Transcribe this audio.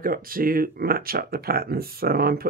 Got to match up the patterns, so I'm putting